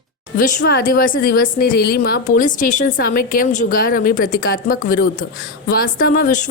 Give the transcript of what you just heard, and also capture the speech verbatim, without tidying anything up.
વિશ્વ આદિવાસી દિવસની રેલીમાં પોલીસ સ્ટેશન સામે કેમ જુગાર રમી પ્રતિકાત્મક વિરોધ. વાંસદામાં વિશ્વ.